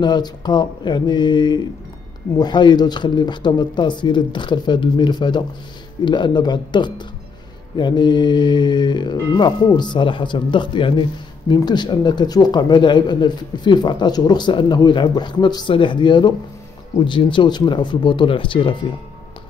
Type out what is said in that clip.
تبقى يعني محايدة وتخلي محكمة الطاس هي اللي تدخل في هذا الملف هذا، الا ان بعد الضغط يعني المعقول صراحة، الضغط يعني ما يمكنش انك توقع مع لاعب ان الفيفا عطاته رخصه انه يلعب وحكمت في الصالح ديالو وتجي انت وتمنعه في البطولة الاحترافية.